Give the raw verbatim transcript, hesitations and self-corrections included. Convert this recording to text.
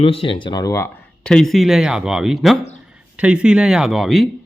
လို့ရှိရင်ကျွန်တော်တို့ကထိပ်စီးလဲရသွားပြီနော်ထိပ်စီးလဲရသွားပြီ။